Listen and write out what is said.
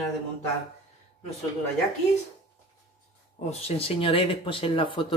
De montar nuestros dorayakis. Os enseñaré después en la foto